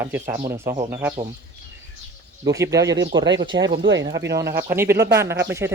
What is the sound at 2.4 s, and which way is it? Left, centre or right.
Speech, centre.